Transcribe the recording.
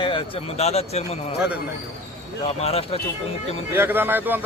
दादा चेअरमन होणार, महाराष्ट्राचे उपमुख्यमंत्री. एकदा नाही, दोनदा.